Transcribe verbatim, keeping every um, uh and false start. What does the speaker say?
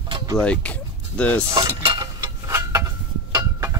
Like this.